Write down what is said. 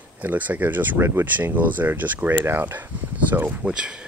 It looks like they're just redwood shingles that are just grayed out. So, which